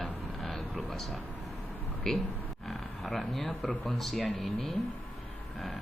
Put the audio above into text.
Grup WhatsApp. Okey, harapnya perkongsian ini.